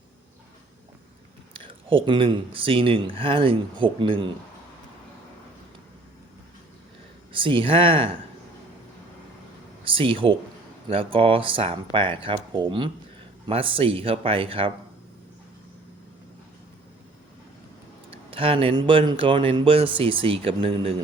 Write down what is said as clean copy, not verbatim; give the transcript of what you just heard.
61 41 51 61 45 46 แล้วก็ 38 ครับผม มัด 4 เข้าไปครับ ถ้าเน้นเบิ้ลก็เน้นเบิ้ล 44 กับ 11